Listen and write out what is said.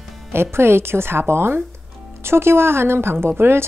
FAQ 4번 초기화하는 방법을.